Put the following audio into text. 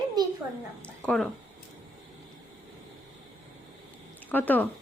Before number. করো। কত?